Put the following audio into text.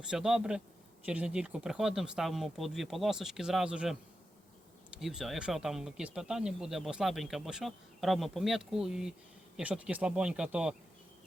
Все добре. Через недільку приходимо, ставимо по дві полосочки зразу же. І все. Якщо там якісь питання буде, або слабенька, або що, робимо помітку. І якщо таки слабонька, то